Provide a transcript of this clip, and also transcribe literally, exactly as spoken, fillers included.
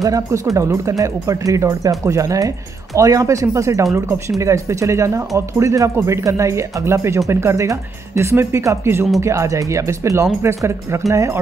अगर आपको इसको डाउनलोड करना है, ऊपर थ्री डॉट पे आपको जाना है और यहाँ पे सिंपल से डाउनलोड का ऑप्शन मिलेगा, इस पे चले जाना और थोड़ी देर आपको वेट करना है। ये अगला पेज ओपन कर देगा जिसमें पिक आपकी जूम होके आ जाएगी। अब इस पे लॉन्ग प्रेस कर रखना है और।